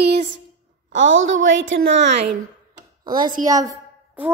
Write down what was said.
All the way to 9. Unless you have.